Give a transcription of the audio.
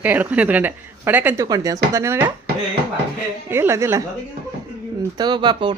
ಕೈ ಹಿಡ್ಕೊಂಡು ನಿಂತ್ಕೊಂಡೆ. ಹೊಡ್ಯಾಕಂತ ತಿಳ್ಕೊಂಡಿದ್ದೆ ಸುದ್ದ ನಿನಗೆ? ಇಲ್ಲ, ಅದಿಲ್ಲ. ತಗೋ ಬಾಪ ಊಟ.